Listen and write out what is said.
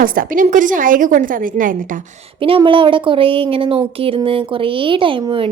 അവസ്ഥ. പിന്നെ നമുക്കൊരു ചായയൊക്കെ കൊണ്ട് തന്നിട്ടുണ്ടായിരുന്നു കേട്ടോ. പിന്നെ നമ്മളവിടെ കുറേ ഇങ്ങനെ നോക്കിയിരുന്ന് കുറേ ടൈം.